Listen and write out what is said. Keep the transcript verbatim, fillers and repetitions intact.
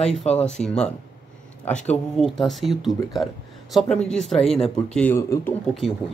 E falar assim: "Mano, acho que eu vou voltar a ser youtuber, cara. Só pra me distrair, né? Porque eu, eu tô um pouquinho ruim."